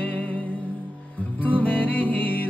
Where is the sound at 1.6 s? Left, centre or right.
Left.